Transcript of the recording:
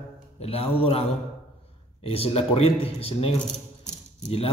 El lado dorado es la corriente, es el negro. Y el lado